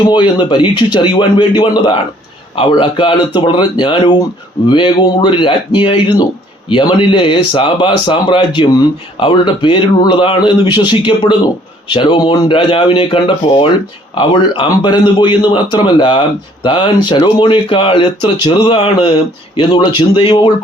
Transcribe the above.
എന്ന് പരീക്ഷിച്ചറിയുവാൻ വേണ്ടി വന്നതാണ്. അവൾ അക്കാലത്ത് വളരെ ജ്ഞാനവും വിവേകവുമുള്ളൊരു രാജ്ഞിയായിരുന്നു. യമനിലെ സാബ സാമ്രാജ്യം അവളുടെ പേരിലുള്ളതാണ് എന്ന് വിശ്വസിക്കപ്പെടുന്നു. ശലോമോൻ രാജാവിനെ കണ്ടപ്പോൾ അവൾ അമ്പരന്ന് പോയി എന്ന് മാത്രമല്ല, താൻ ശലോമോനേക്കാൾ എത്ര ചെറുതാണ് എന്നുള്ള ചിന്തയും അവൾ.